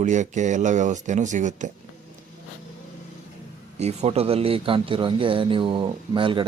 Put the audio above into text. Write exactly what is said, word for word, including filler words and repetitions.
ಉಳಿಯೋಕ್ಕೆ ಎಲ್ಲ ವ್ಯವಸ್ಥೆನೂ ಸಿಗುತ್ತೆ. ಈ ಫೋಟೋದಲ್ಲಿ ಕಾಣ್ತಿರುವಂಗೆ ನೀವು ಮೇಲ್ಗಡೆ.